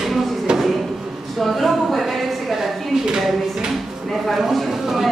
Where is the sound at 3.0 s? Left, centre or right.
Centre.